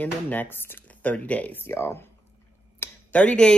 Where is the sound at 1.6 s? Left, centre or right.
Left.